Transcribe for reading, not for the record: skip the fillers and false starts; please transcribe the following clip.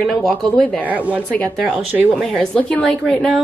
We're gonna walk all the way there. Once I get there, I'll show you what my hair is looking like right now.